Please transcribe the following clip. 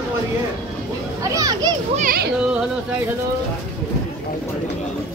अरे आगे वो है। Hello hello side hello.